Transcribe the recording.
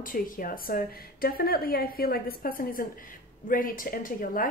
To here. So definitely I feel like this person isn't ready to enter your life.